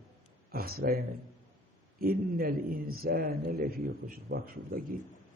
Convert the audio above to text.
Asrayını. İnnel insane lefî husr. Bak şuradaki.